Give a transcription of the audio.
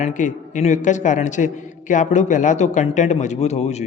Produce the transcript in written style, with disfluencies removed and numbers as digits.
કે એનું એક જ કારણ છે કે આપણું પહેલાં તો કન્ટેન્ટ મજબૂત હોવું જોઈએ.